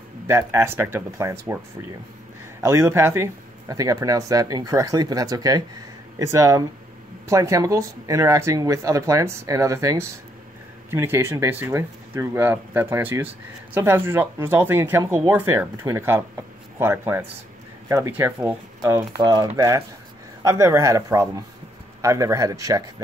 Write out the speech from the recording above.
That aspect of the plants work for you. Allelopathy, I think I pronounced that incorrectly, but that's okay. It's plant chemicals interacting with other plants and other things. Communication, basically, through that plants use. Sometimes resulting in chemical warfare between aquatic plants. Gotta be careful of that. I've never had a problem. I've never had to check.